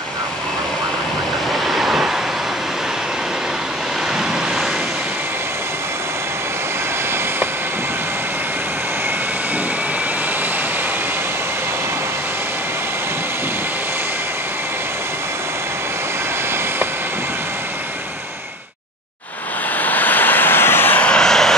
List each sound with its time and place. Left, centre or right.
1.7 s waves: centre
19.8 s vehicle: left
21.0 s vehicle: centre